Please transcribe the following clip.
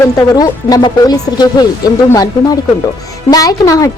ಅಂತವರು ನಮ್ಮ ಪೊಲೀಸರಿಗೆ ಹೇಳಿ ಎಂದು ಮನವಿ ಮಾಡಿಕೊಂಡರು. ನಾಯಕನಹಟ್ಟಿ.